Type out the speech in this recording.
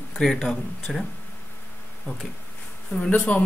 Create ஆகும். சரியா? Okay, so Windows form.